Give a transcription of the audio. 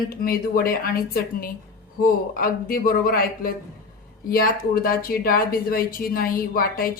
मेदूवडे आणि चटणी. हो, अगदी बरोबर ऐकलं. यात उडदाची डाळ भिजवायची नाही, वाटायची.